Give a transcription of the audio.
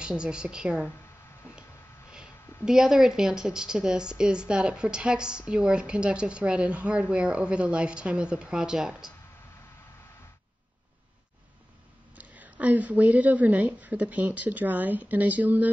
Are secure. The other advantage to this is that it protects your conductive thread and hardware over the lifetime of the project. I've waited overnight for the paint to dry, and as you'll